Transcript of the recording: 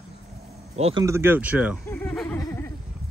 Welcome to the goat show.